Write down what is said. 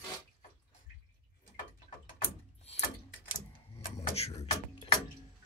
I'm not sure.